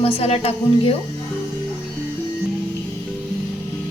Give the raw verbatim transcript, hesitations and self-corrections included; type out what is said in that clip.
मसाला टाकून घेऊ.